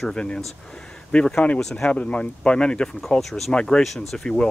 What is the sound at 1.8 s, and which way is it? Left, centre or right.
Speech, left.